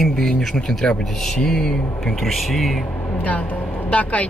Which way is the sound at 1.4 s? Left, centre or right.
Centre.